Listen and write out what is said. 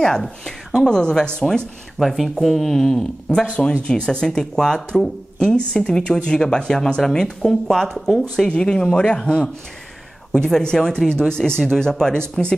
Ambas as versões vai vir com versões de 64 e 128 GB de armazenamento com 4 ou 6 GB de memória RAM. O diferencial entre esses dois aparelhos